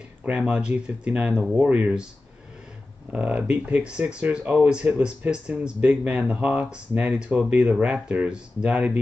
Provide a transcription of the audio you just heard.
Grandma G59 the Warriors. Beat Pick Sixers, Always Hitless Pistons, Big Man the Hawks, Natty 12B the Raptors, Dottie B.